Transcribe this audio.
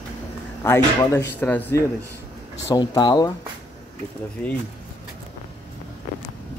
As rodas traseiras são tala, deu pra ver aí.